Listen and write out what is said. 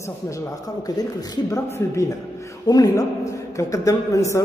في مجال العقار وكذلك الخبرة في البناء. ومن هنا كنقدم.